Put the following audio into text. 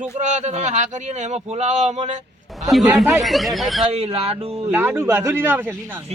છોકરા હતા, તમે હા કરીએ ને એમાં ફોલાવો અમને. મીઠાઈ, લાડુ. લાડુ બધું લઈને આવે છે, લઈને આવે.